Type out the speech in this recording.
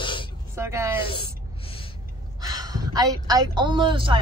So guys, I